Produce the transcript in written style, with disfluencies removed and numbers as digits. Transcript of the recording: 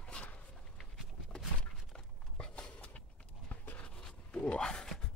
О.